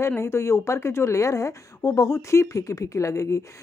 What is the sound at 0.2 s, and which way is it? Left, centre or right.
A woman's voice, left.